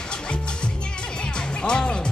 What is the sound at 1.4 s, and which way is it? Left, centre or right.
Music, left.